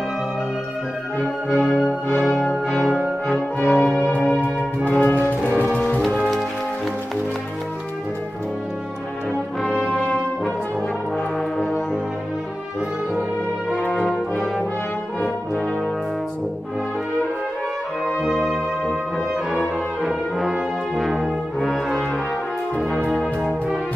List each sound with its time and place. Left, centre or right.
1.6 s music: centre
4.3 s brass instrument: left
5.0 s music: left
6.0 s music: centre
9.6 s brass instrument: centre
13.7 s brass instrument: centre
18.0 s brass instrument: centre
23.0 s brass instrument: centre